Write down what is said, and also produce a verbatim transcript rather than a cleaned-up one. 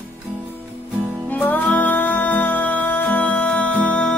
মা।